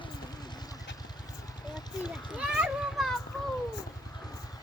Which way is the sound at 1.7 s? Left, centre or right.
Left.